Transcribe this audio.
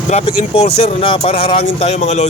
Traffic enforcer na para harangin tayo, mga lodi.